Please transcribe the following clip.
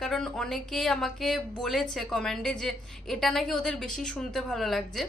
কারণ অনেকেই আমাকে বলেছে কমেন্টে যে এটা নাকি ওদের বেশি শুনতে ভালো লাগছে।